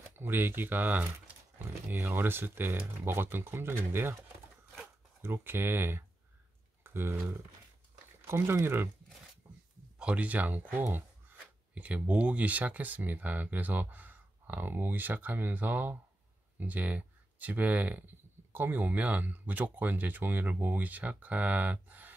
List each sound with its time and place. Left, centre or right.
0.1 s speech: right
5.2 s speech: right
6.8 s a sound: right
8.3 s speech: right
9.9 s speech: right
10.7 s a sound: right
11.8 s speech: right